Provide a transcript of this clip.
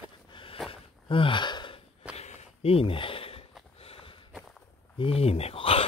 ああ、いいね。いいね、ここ。